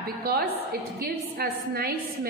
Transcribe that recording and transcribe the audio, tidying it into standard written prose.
Because it gives us nice